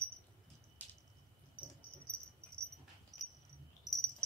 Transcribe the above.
(no speech)